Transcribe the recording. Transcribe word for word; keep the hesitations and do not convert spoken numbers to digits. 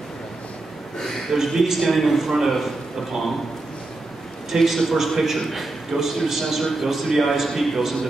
There's B standing in front of the Palm, takes the first picture, goes through the sensor, goes through the I S P, goes into